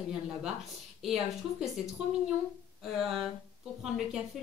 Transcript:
Vient de là-bas. Et je trouve que c'est trop mignon pour prendre le café.